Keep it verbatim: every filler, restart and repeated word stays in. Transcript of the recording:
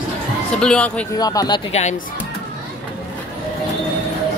So Blue on Quick, we about Mega Games.